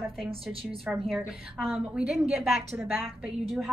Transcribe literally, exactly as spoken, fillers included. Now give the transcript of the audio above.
Of things to choose from here. Um, we didn't get back to the back, but you do have